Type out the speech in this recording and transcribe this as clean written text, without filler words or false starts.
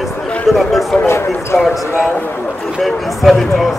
You're gonna make some of these bags now to maybe sell it.